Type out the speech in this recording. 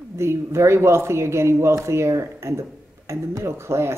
The very wealthy are getting wealthier, and the middle class.